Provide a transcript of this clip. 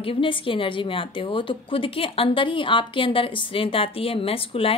Forgiveness की energy में आते हो तो खुद के अंदर ही आपके अंदर स्ट्रेंथ आती है, मैस्कुलाइन।